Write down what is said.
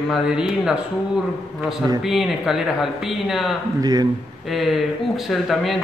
Maderín, Lasur, Rosalpín, Escaleras Alpinas. Bien. Uxel también.